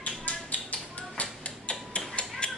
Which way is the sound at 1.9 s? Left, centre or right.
Left.